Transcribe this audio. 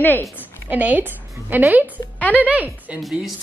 An 8, an 8, an 8, and an 8. And these